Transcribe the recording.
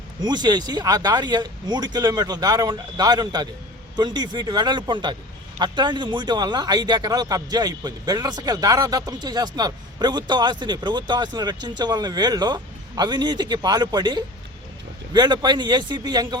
మూసేసి ఆ దారి 3 కిలోమీటర్ల దారి ఉంటుంది, 20 ఫీట్ వెడల్పు ఉంటుంది. అట్లాంటిది మూయటం వలన 5 ఎకరాలు కబ్జా అయిపోయింది. బిల్డర్స్కి దారాదత్తం చేసేస్తున్నారు ప్రభుత్వ ఆస్తిని. ప్రభుత్వ ఆస్తిని రక్షించవలన వీళ్ళు అవినీతికి పాల్పడి వీళ్ళపైన ఏసీబీ ఎంక్వైరీ.